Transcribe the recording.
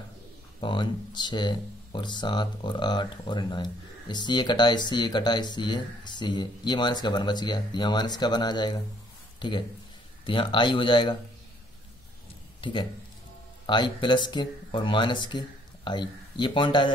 5 6 और 7 और 8 और 9, इससे ये कटा, इससे ये कटा, इससे ये, इससे ये माइनस का 1 बच गया, यहाँ माइनस का 1 आ जाएगा, ठीक है। तो यहाँ आई हो जाएगा, ठीक है, आई प्लस के और माइनस के आई, ये पॉइंट आ जाएगा।